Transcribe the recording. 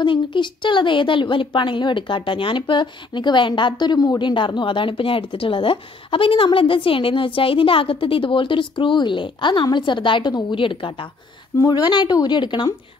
നിങ്ങൾക്ക് ഇഷ്ടമുള്ളത് ഏത് വലിപ്പമാണെങ്കിലും എടുക്കാം കേട്ടോ. ഞാനിപ്പോൾ എനിക്ക് വേണ്ടാത്തൊരു മൂടി ഉണ്ടായിരുന്നു, അതാണിപ്പോൾ ഞാൻ എടുത്തിട്ടുള്ളത്. അപ്പോൾ ഇനി നമ്മൾ എന്താ ചെയ്യേണ്ടതെന്ന് വെച്ചാൽ ഇതിന്റെ അകത്ത് ഇതുപോലത്തെ ഒരു സ്ക്രൂ ഇല്ലേ, അത് നമ്മൾ ചെറുതായിട്ടൊന്ന് ഊരിയെടുക്കാം കേട്ടോ. മുഴുവനായിട്ട് ഊരിയെടുക്കണം.